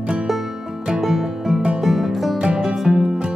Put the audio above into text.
(no speech)